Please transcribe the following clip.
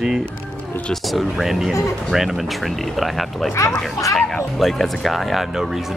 It's just so randy and random and trendy that I have to come here and just hang out. As a guy, I have no reason.